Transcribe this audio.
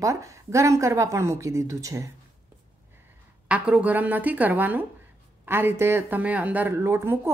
પર ગરમ કરવા પણ મૂકી દીધું છે. આકરું ગરમ નથી કરવાનું. આ રીતે તમે અંદર લોટ મૂકો.